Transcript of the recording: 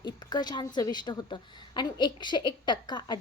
इतकं छान चविष्ट होतं आणि 101%